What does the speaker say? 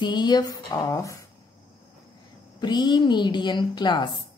CF of pre-median class.